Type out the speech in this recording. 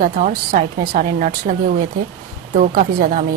था और साइड में सारे नट्स लगे हुए थे, तो काफ़ी ज़्यादा हमें।